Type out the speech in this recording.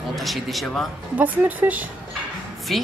Unterschiedliche war. Was mit Fisch? Fisch?